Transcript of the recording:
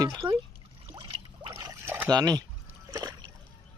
কই? জানি।